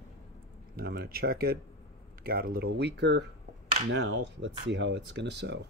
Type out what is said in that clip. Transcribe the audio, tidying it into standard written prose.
Now I'm going to check it. Got a little weaker. Now let's see how it's going to sew.